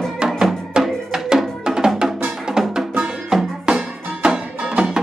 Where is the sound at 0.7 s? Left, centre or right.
Centre.